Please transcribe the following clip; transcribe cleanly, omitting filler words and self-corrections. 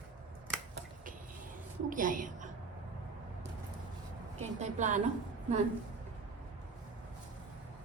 โอเค ลูกใหญ่อะ แกงไตปลาเนาะนั่น